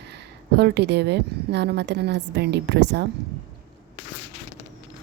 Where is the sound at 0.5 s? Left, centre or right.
Right.